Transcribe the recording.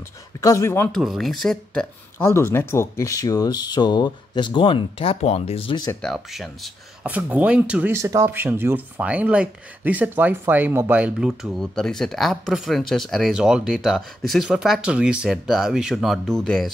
Because we want to reset all those network issues, so just go and tap on these reset options. After going to reset options, you'll find like reset Wi-Fi, mobile, Bluetooth, reset app preferences, erase all data. This is for factory reset. We should not do this.